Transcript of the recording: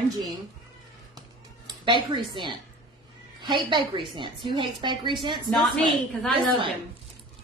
June. Bakery scent. Hate bakery scents. Who hates bakery scents? Not me, because I love them.